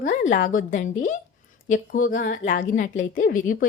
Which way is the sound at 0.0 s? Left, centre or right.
Left.